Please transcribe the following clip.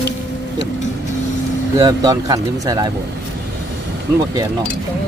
เข้ม เกลือตอนคั่นที่มันใส่หลายบท มันบ่แกนเนาะ